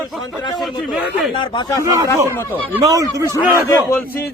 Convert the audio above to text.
সন্ত্রাসের মতো, আপনার ভাষা সন্ত্রাসের মতো। ইমাউল, তুমি শুনে রাখো। বলছি।